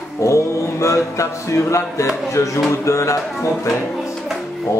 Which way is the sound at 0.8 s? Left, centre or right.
Left.